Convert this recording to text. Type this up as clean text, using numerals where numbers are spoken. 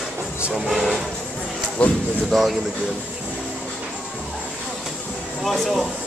Somewhere. Look, there's a dog in again.